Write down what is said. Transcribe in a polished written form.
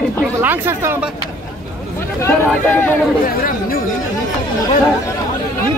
Long shot ತಗೊಂಬ.